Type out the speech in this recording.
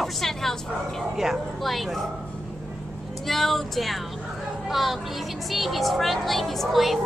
Percent housebroken. Yeah. Like, Good. No doubt. You can see he's friendly, he's playful.